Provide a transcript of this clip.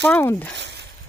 Found.